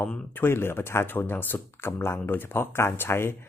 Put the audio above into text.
ช่วยเหลือประชาชนอย่างสุดกำลังโดยเฉพาะการใช้